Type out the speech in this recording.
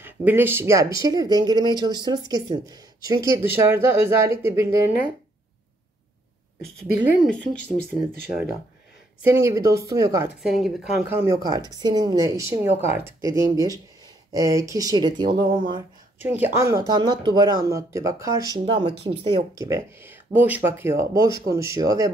Yani bir şeyleri dengelemeye çalıştığınız kesin. Çünkü dışarıda özellikle birilerinin üstünü çizmişsiniz dışarıda. Senin gibi dostum yok artık, senin gibi kankam yok artık, seninle işim yok artık dediğim bir kişiyle diyaloğum var. Çünkü anlat anlat duvara anlat diyor. Bak karşında ama kimse yok gibi. Boş bakıyor, boş konuşuyor ve